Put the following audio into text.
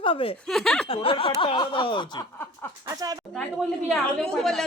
পাবে। চোরের কার্ডটা আলাদা হওয়া উচিত। আচ্ছা। তাই তো বললে বিয়া।